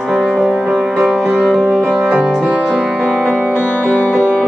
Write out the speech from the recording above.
(no speech)